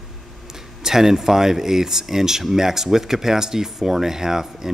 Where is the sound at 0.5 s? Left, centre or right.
Centre.